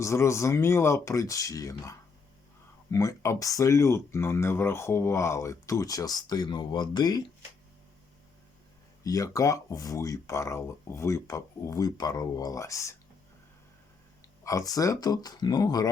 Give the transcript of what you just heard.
Зрозуміла причина. Ми абсолютно не врахували ту частину води, яка випарувалась. А це тут, ну,